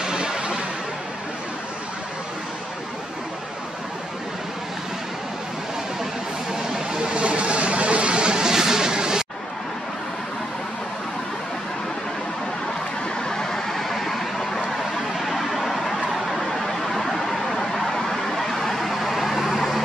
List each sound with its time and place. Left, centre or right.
0.0 s music: right
6.5 s a sound: right
13.3 s vehicle: centre